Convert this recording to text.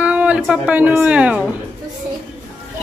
Olha o Papai Noel. Não sei.